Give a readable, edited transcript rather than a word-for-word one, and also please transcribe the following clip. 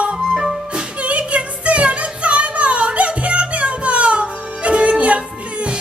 伊已经死啊，你知无？你有听到无？伊已经死。